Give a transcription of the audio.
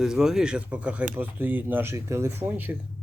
З ваги, зараз поки хай постоїть наш телефончик.